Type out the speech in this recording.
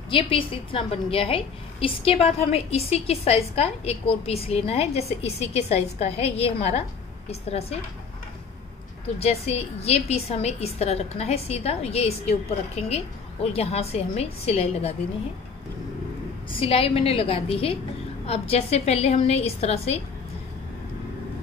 ये पीस इतना बन गया है। इसके बाद हमें इसी के साइज़ का एक और पीस लेना है, जैसे इसी के साइज़ का है ये हमारा इस तरह से। तो जैसे ये पीस हमें इस तरह रखना है सीधा, ये इसके ऊपर रखेंगे और यहाँ से हमें सिलाई लगा देनी है। सिलाई मैंने लगा दी है। अब जैसे पहले हमने इस तरह से।